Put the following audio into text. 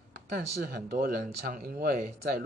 但是很多人常因为在。